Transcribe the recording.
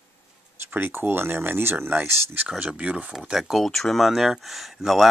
It's pretty cool in there, man. These are nice. These cards are beautiful. With that gold trim on there. And the